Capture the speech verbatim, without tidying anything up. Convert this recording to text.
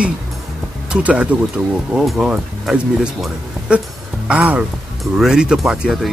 Too tired to go to work. Oh God, that is me this morning. R, ready to party at the